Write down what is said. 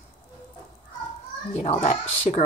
Get all that sugar.